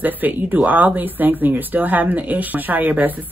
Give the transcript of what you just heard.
That fit. You do all these things and you're still having the issue. Try your best to